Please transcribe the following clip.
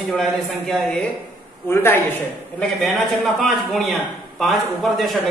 જોડાયેલી સંખ્યા એ ઉલટાઈ જશે, એટલે કે 2 ના છેદમાં 5 ગુણ્યા 5 ઉપર જશે. એટલે.